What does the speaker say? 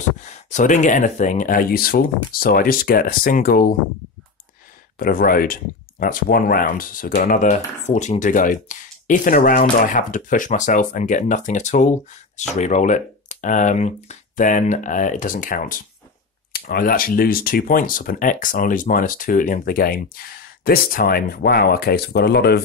So I didn't get anything useful, so I just get a single bit of road. That's one round, so we've got another 14 to go. If in a round I happen to push myself and get nothing at all, let's just re-roll it, then it doesn't count. I'll actually lose 2 points, up an X, and I'll lose -2 at the end of the game. This time, wow, okay, so we've got a lot of